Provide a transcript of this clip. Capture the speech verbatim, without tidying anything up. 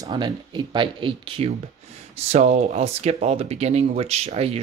On an eight by eight cube. So I'll skip all the beginning, which I